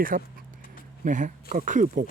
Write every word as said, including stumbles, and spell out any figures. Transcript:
ครับ นะฮะก็คืบ